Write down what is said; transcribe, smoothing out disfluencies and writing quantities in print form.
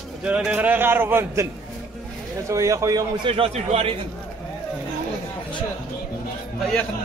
Ǧa ɣari ɣarruba medden. Inna-as ya xuya Musa, jwati jwariden.